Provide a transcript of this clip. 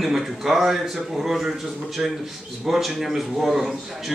Не матюкається, погрожуючи збоченнями з ворогом чи